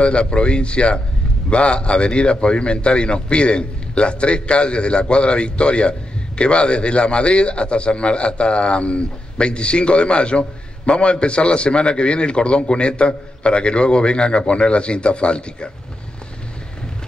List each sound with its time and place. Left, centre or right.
0.0 s a man's voice: left